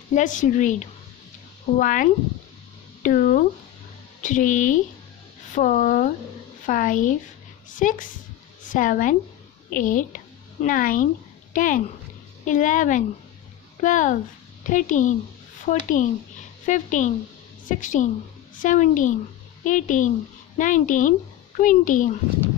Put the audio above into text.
Let's read. 1, 2, 3, 4, 5, 6, 7, 8, 9, 10, 11, 12, 13, 14, 15, 16, 17, 18, 19, 20.